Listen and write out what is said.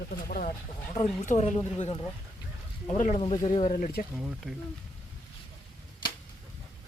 നമ്മുടെ നാട്ടിൽ ഒരു മുഴുത്ത വരാൽ വന്നിട്ട് പോയിക്കൊണ്ടോ? അവിടെ അല്ലേ മുമ്പ് ചെറിയ വരാലടിച്ചേ?